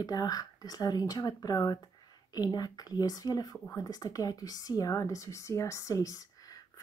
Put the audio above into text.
Goeiedag, dis Laurentia wat praat en ek lees vir julle vanoggend 'n stukkie uit Hosea en dis Hosea 6.